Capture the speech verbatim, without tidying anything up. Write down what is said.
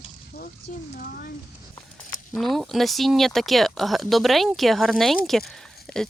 Fifty-nine. Ну, насіння таке га- добреньке, гарненьке. Е,